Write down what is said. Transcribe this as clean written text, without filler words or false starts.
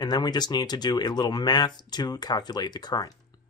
And then we just need to do a little math to calculate the current.